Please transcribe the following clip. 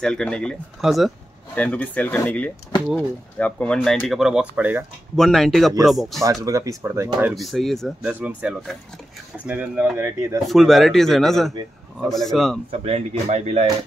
Cell करने के लिए। हाँ sir. 10 rupees cell करने के लिए। ओ। ये आपको 190 का पूरा बॉक्स पड़ेगा। 190 का पूरा बॉक्स। 5 रुपए का पीस पड़ता है, 5 रुपीज। सही है सर। 10 रुपए में सेल होता है। इसमें भी अंदर वैरायटी है, 10 फुल वैरायटीज है ना सर? सब अलग-अलग, सब ब्रांड की, माई बिला है।